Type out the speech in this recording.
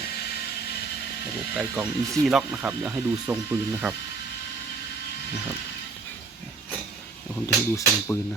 ระบบไกกล่อง Easy Lock นะครับเดี๋ยวให้ดูทรงปืนนะครับ เดี๋ยวผมจะให้ดูทรงปืนนะ